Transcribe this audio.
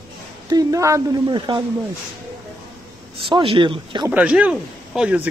Tem nada no mercado mais. Só gelo. Quer comprar gelo? Qual gelo você